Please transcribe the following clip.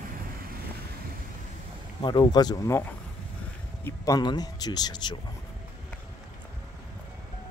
丸岡城の一般のね、駐車場。